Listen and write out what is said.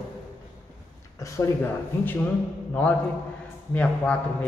É só ligar 21 9 64.